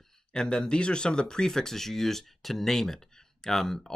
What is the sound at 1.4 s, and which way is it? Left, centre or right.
Speech, centre.